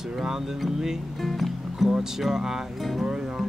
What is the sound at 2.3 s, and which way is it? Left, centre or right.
Speech, centre.